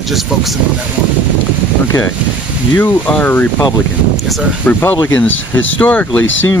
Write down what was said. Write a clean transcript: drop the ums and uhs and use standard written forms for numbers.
Just focusing on that one. Okay. You are a Republican. Yes, sir. Republicans historically seem